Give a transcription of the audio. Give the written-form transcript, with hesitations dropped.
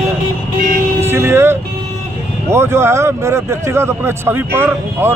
है। इसीलिए वो जो है मेरे व्यक्तिगत अपने छवि पर और।